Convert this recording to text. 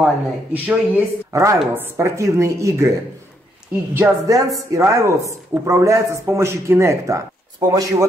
Еще есть Rivals, спортивные игры. И Just Dance, и Rivals управляются с помощью Kinect. С помощью вот